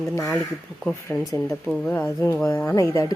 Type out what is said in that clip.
வந்து நாளைக்கு பூக்கும் ஃப்ரெண்ட்ஸ் இந்த பூவு. அதுவும் ஆனால் இது.